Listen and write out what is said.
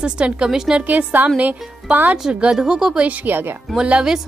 Assistant commissioner के सामने 5 गधों को पेश किया गया। मुलव्विस।